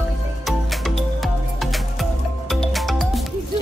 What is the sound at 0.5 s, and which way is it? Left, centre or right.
Music, centre.